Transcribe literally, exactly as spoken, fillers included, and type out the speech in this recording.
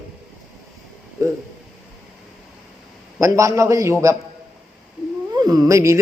เออ วันๆเราก็จะอยู่แบบ ไม่มีเรื่อง